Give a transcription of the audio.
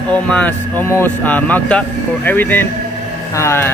Almost mocked up for everything.